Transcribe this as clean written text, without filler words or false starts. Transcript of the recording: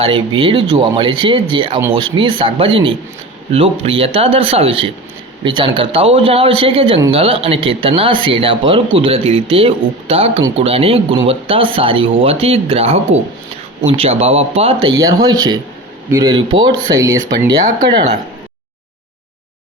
ભારે ભીડ જોવા મળે છે, જે આ મોસમી શાકભાજીની લોકપ્રિયતા દર્શાવે છે. વેચાણકર્તાઓ જણાવે છે કે જંગલ અને ખેતરના શેઢા પર કુદરતી રીતે ઉગતા કંકોડાની ગુણવત્તા સારી હોવાથી ગ્રાહકો ઊંચા ભાવ આપવા તૈયાર હોય છે. Bureau report, Shailesh Pandya, Kadana.